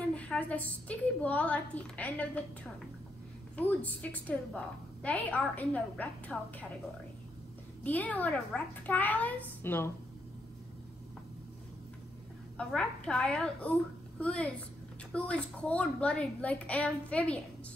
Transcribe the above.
Has the sticky ball at the end of the tongue. Food sticks to the ball. They are in the reptile category. Do you know what a reptile is? No. A reptile who is cold-blooded like amphibians.